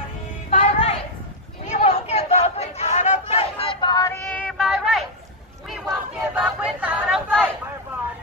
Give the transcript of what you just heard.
My rights. We won't give up without a fight. My body, my rights. We won't give up without a fight.